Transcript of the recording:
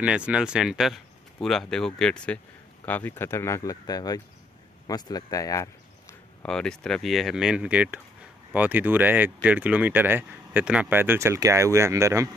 National centre पूरा देखो gate से काफ़ी खतरनाक लगता है भाई, मस्त लगता है यार। और इस तरफ ये है मेन गेट, बहुत ही दूर है, 1-1.5 किलोमीटर है, इतना पैदल चल के आए हुए हैं अंदर हम।